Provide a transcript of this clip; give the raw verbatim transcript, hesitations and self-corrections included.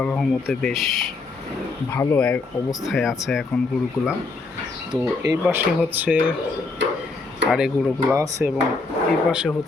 রহমতে বেশ ভালো এক অবস্থায় আছে এখন গরুগুলা। তো এই পাশে হচ্ছে আরে গরুগুলো আছে এবং এই পাশে হচ্ছে।